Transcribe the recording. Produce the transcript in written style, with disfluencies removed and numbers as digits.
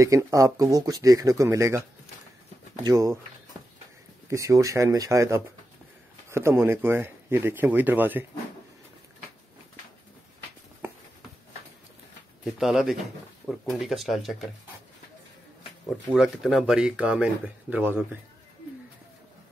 लेकिन आपको वो कुछ देखने को मिलेगा जो किसी और शहर में शायद अब ख़त्म होने को है। ये देखें वही दरवाजे, ये ताला देखें और कुंडी का स्टाइल चेक करें, और पूरा कितना बारीक काम है इन पे दरवाज़ों पे।